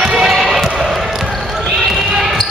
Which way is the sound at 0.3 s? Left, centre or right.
Centre.